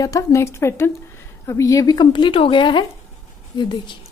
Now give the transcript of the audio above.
था next pattern, अब ये भी कंप्लीट हो गया है। ये देखिए।